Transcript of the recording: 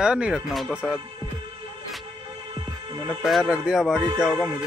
पैर नहीं रखना होता शायद, उन्होंने पैर रख दिया, अब आगे क्या होगा मुझे।